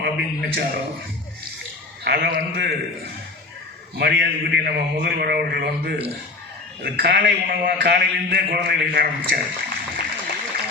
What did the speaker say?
அப்படின்னு நினைச்சாரோ அதை வந்து மரியாதைக்குரிய நம்ம முதல்வர் அவர்கள் வந்து அது காலை உணவாக காலையிலேருந்தே குழந்தைகளுக்கு ஆரம்பித்தார்.